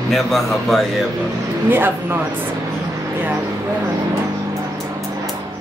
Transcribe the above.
Never have I ever. Me, I've not. Yeah. Where have you?